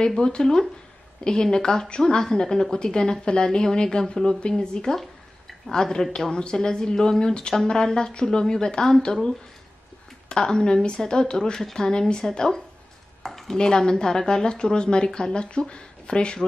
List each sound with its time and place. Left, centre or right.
0.0 s speech: left
10.3 s speech: centre
13.2 s a sound: centre
13.6 s speech: centre